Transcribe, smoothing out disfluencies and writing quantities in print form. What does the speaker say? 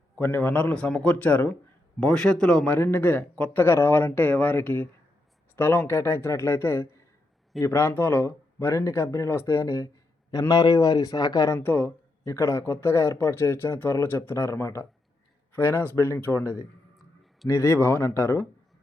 కొన్ని వనరులు సమకూర్చారు. భవిష్యత్తులో మరిన్నిగా కొత్తగా రావాలంటే వారికి స్థలం కేటాయించినట్లయితే ఈ ప్రాంతంలో మరిన్ని కంపెనీలు వస్తాయని ఎన్ఆర్ఐ వారి సహకారంతో ఇక్కడ కొత్తగా ఏర్పాటు చేయొచ్చని త్వరలో చెప్తున్నారన్నమాట. ఫైనాన్స్ బిల్డింగ్ చూడండి, ఇది నిధి భవన్ అంటారు.